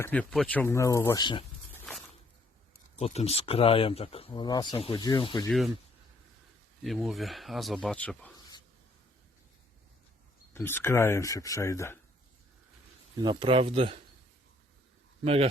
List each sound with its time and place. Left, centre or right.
0.0 s speech: centre
3.0 s speech: left
5.5 s speech: centre
6.8 s speech: centre
10.5 s speech: centre
13.2 s speech: right
15.2 s speech: right